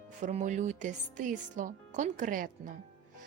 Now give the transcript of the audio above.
Формулюйте стисло, конкретно.